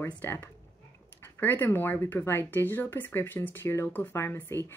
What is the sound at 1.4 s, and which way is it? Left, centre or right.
Speech, left.